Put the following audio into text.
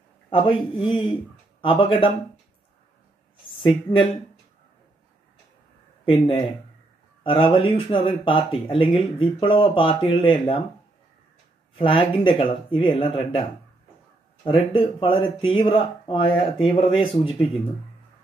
അപ്പോൾ ഈ അപകടം, സിഗ്നൽ, പിന്നെ റവല്യൂഷണറി പാർട്ടി അല്ലെങ്കിൽ വിപ്ലവ പാർട്ടികളുടെ എല്ലാം ഫ്ലാഗിന്റെ കളർ, ഇവയെല്ലാം റെഡാണ്. റെഡ് വളരെ തീവ്രമായ തീവ്രതയെ സൂചിപ്പിക്കുന്നു.